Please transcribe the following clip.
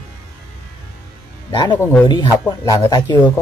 Đã nói con người đi học là người ta chưa có.